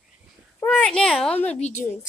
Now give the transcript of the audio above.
Right now, I'm going to be doing